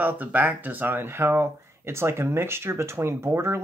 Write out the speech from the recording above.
About the back design, how it's like a mixture between